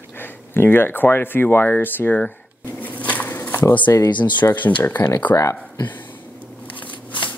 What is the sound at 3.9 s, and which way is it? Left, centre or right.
Speech, left.